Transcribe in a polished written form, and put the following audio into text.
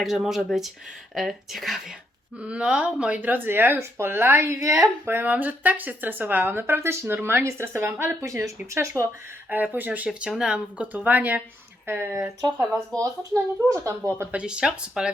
Także może być ciekawie. No, moi drodzy, ja już po live'ie powiem wam, że tak się stresowałam, naprawdę się normalnie stresowałam, ale później już mi przeszło, później już się wciągnęłam w gotowanie. Trochę was było, znaczy no nie dużo tam było, po 20 osób, ale